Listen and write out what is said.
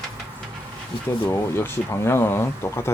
이때도 역시 방향은 똑같아.